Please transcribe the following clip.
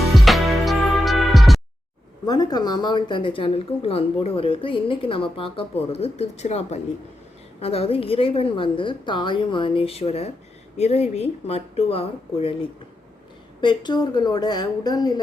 வணக்கம், அம்மாவின் தந்தை சேனலுக்கு உங்கள் அன்போடு வரவேற்க. இன்றைக்கி நம்ம பார்க்க போகிறது திருச்சிராப்பள்ளி. அதாவது இறைவன் வந்து தாயுமானேஸ்வரர், இறைவி மட்டுவார் குழலி. பெற்றோர்களோட உடல்நிலை.